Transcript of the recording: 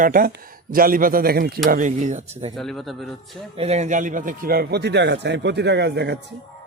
জালি পাতা দেখেন কিভাবে এগিয়ে যাচ্ছে, দেখেন জালি পাতা বেরোচ্ছে। এই দেখেন জালি পাতা কিভাবে প্রতিটা গাছ, আমি প্রতিটা গাছ দেখাচ্ছি।